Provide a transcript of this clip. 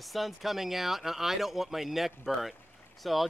The sun's coming out and I don't want my neck burnt, so I'll